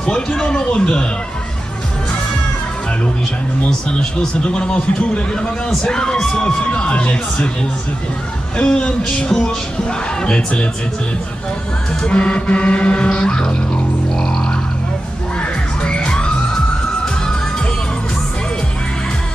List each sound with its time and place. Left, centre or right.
0.0 s speech: centre
4.4 s speech: left
6.4 s speech: left
8.5 s speech: left
12.1 s speech: left
14.1 s music: centre
15.8 s music: left